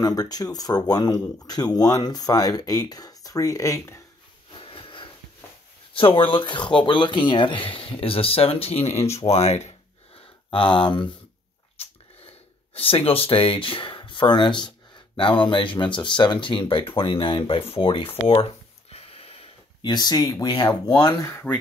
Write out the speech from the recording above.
Number 2 for 1215838. So what we're looking at is a 17-inch wide single stage furnace, nominal measurements of 17 by 29 by 44. You see we have one